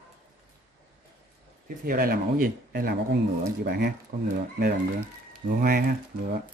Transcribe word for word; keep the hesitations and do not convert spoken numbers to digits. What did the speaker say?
Tiếp theo đây là mẫu gì? Đây là mẫu con ngựa chị bạn ha, con ngựa, đây là ngựa, ngựa hoa ha, ngựa.